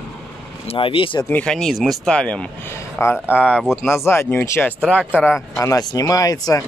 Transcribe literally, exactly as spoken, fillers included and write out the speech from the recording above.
А весь этот механизм мы ставим а, а вот на заднюю часть трактора, она снимается.